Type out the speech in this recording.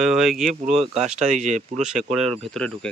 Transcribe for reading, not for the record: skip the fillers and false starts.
হয়ে গিয়ে পুরো গাছটা এই যে পুরো শেকড়ের ভেতরে ঢুকে।